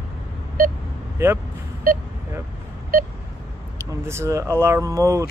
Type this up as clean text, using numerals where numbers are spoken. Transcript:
Yep. And this is alarm mode.